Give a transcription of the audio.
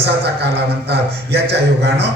रसाचा काला म्हणतात. याच्या योगानं.